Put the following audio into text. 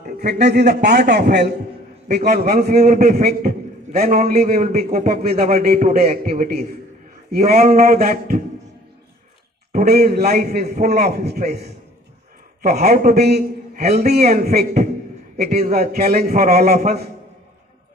Fitness is a part of health because once we will be fit, then only we will be cope up with our day-to-day activities. You all know that today's life is full of stress. So how to be healthy and fit, it is a challenge for all of us.